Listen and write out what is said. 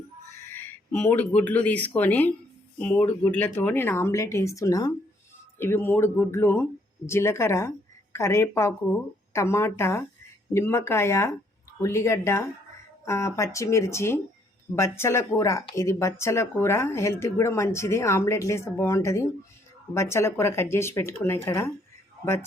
3 గుడ్లు తీసుకొని 3 గుడ్లతో నేను ఆమ్లెట్ వేస్తున్నా. ఇవి 3 గుడ్లు, జీలకర్ర, కరివేపాకు, టమాటా, నిమ్మకాయ, ఉల్లిగడ్డ, పచ్చిమిర్చి, బచ్చల కూర. ఇది బచ్చల కూర హెల్త్కి కూడా మంచిది. ఆమ్లెట్లు వేస్తే బాగుంటుంది. బచ్చల కూర కట్ చేసి పెట్టుకున్నా ఇక్కడ.